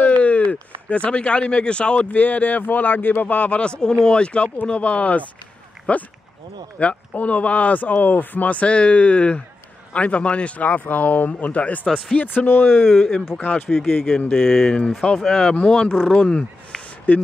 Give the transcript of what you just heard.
Jetzt habe ich gar nicht mehr geschaut, wer der Vorlagengeber war. War das Onur? Ich glaube, Onur war es. Was? Onur. Ja, Onur war es auf Marcel. Einfach mal in den Strafraum. Und da ist das 4:0 im Pokalspiel gegen den VfR Mohrenbrunn. In